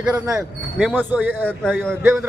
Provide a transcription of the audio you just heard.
गरज नाही. मी मग देवेंद्र.